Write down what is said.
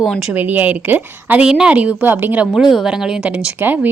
ஒன்று வெளியாயிருக்கு. அது என்ன அறிவிப்பு அப்படிங்கிற முழு விவரங்களையும் தெரிஞ்சுக்க.